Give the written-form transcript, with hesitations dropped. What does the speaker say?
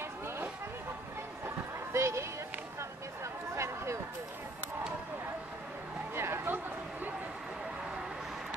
De eerste gaan we meestal zijn heel goed. Ja.